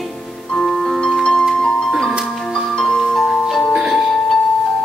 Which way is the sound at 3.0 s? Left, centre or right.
Centre.